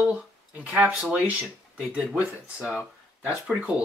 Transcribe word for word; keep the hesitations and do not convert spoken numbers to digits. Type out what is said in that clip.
Encapsulation they did with it. So that's pretty cool.